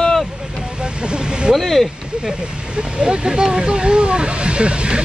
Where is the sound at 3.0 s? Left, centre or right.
Right.